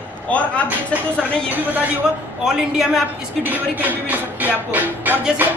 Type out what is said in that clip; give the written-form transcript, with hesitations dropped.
और आप देख सकते हो सर ने ये भी बता दिया होगा, ऑल इंडिया में आप इसकी डिलीवरी कहीं भी मिल सकती है आपको। और जैसे।